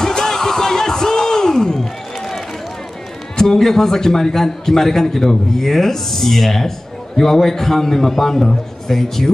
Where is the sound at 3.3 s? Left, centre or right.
Centre.